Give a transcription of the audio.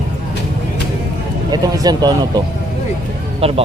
Itong isang to, ano to? Para ba?